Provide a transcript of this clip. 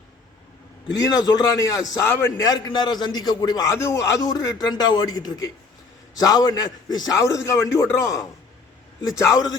கிளீனாக சொல்கிறானே, சாவை நேருக்கு நேரம் சந்திக்கக்கூடிய அது ஒரு ட்ரெண்டாக ஓடிக்கிட்டு இருக்கு. சாவை சாவுறதுக்காக வண்டி ஓட்டுறோம், இல்லை சாவுறதுக்கு.